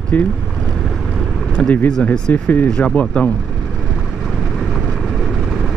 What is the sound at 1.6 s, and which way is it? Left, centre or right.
Speech, centre.